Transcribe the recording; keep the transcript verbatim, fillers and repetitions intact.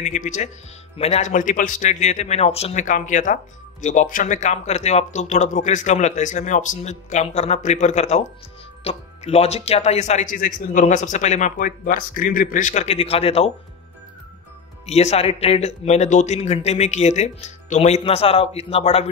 के पीछे। मैंने आज मल्टीपल ट्रेड लिए थे, मैंने ऑप्शन में काम किया था। जब ऑप्शन में काम करते हो आप तो थोड़ा ब्रोकरेज कम लगता है, इसलिए मैं ऑप्शन में काम करना प्रेफर करता हूँ। तो लॉजिक क्या था ये सारी चीज़ें एक्सप्लेन करूंगा। सबसे पहले मैं आपको एक बार स्क्रीन रिफ्रेश करके दिखा देता हूँ। ये सारे ट्रेड मैंने दो तीन घंटे में किए थे, तो मैं इतना सारा इतना बड़ा।